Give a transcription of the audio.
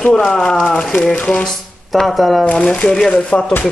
Che constata la mia teoria del fatto che